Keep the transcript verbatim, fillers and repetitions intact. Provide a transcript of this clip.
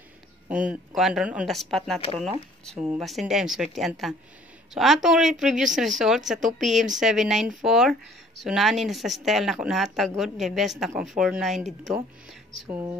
Un kuan ron on the spot na to ron, no. So basin di ay swerte anta. So atong previous result sa two P M seven nine four. So naani na sa style nako nahatag gud, the best nako ang four nine didto. So.